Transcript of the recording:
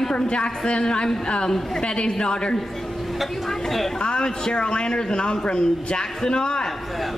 I'm from Jackson, and I'm Betty's daughter. I'm Cheryl Landers, and I'm from Jackson, Ohio.